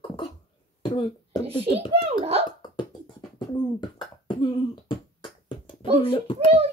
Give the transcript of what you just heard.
Has she grown up? Oh, she's really